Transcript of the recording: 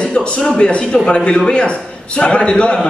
Solo un pedacito para que lo veas. Solo para que lo veas.